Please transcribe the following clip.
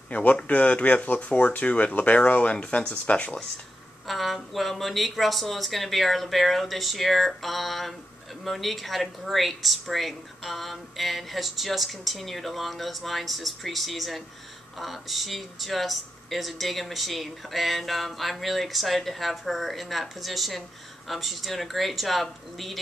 What do we have to look forward to at libero and defensive specialist? Well, Monique Russell is going to be our libero this year. Monique had a great spring and has just continued along those lines this preseason. She just is a digging machine, and I'm really excited to have her in that position. She's doing a great job leading.